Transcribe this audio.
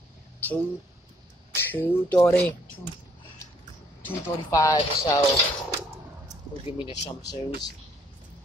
2:30, 2:35 or so. Will give me the summer shoes.